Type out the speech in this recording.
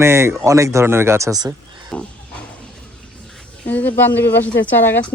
অনেক ধরনের গাছ আছে। এই যে বান্ধবীর বাসাতে চারা গাছ।